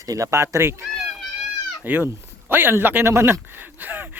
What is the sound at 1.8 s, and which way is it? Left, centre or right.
Speech, right.